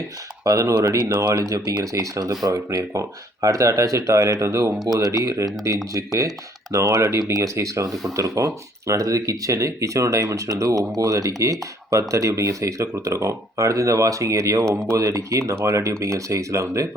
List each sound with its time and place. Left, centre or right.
0.4 s speech: right
4.9 s speech: right